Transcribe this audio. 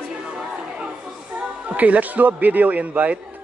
Okay, let's do a video invite.